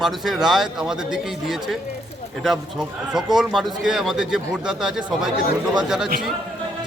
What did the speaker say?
মানুষের রায় আমাদের দিকেই দিয়েছে। এটা সকল মানুষকে, আমাদের যে ভোটদাতা আছে সবাইকে ধন্যবাদ জানাচ্ছি।